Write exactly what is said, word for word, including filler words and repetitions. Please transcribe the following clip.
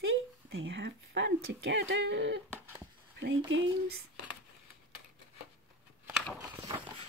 See, they have fun together. Play games.